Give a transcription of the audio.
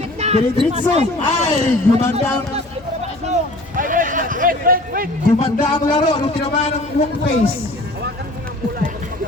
Dire-diretso. Ay, gumanda ang laro nung tinamaan ng wrong face.